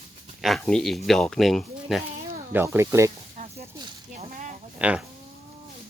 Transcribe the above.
อ่ะนี่อีกดอกหนึ่งนะ ดอกเล็ก เก็บมา ๆอ่ะ